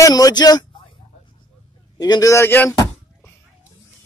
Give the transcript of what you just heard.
Would you? You gonna do that again?